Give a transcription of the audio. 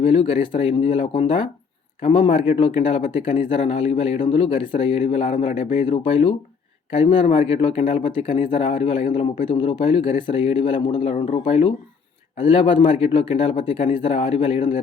వేలు, గరిష్ట ధర 8100. ఖమ్మం మార్కెట్లో కింటాల పత్తి కనీస ధర 4700, గరిష్ట ధర 7675 రూపాయలు. కరీంనగర్ మార్కెట్లో కింటాల పత్తి కనీస ధర 6539 రూపాయలు, గరిష్ట ధర 7302 రూపాయలు. ఆదిలాబాద్ మార్కెట్లో కింటాల పత్తి కనీస ధర 6700.